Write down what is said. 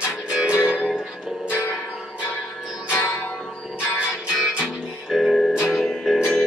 (no speech)